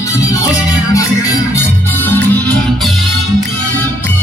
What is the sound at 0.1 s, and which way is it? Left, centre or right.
Music, centre.